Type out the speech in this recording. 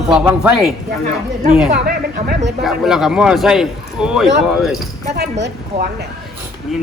ฟอกบังไฟ อย่าหายืนแล้วบอกมามันเอามาเหมือนบ่ ครับแล้วก็มอไซค์โอ้ยพ่อเอ้ย แล้วท่านเหมิดของน่ะ